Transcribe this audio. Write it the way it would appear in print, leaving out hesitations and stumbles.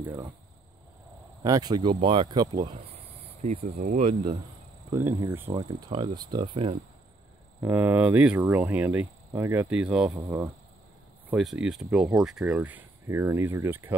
Gotta actually go buy a couple of pieces of wood to put in here so I can tie this stuff in. These are real handy. I got these off of a place that used to build horse trailers here, and these are just cut.